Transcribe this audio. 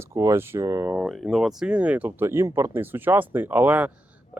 Оприскувач інноваційний, тобто імпортний, сучасний, але